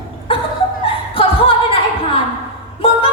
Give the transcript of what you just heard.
ขอโทษด้วยนะไอ้พาน มึงก็